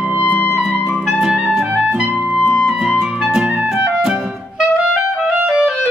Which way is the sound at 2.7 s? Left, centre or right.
Centre.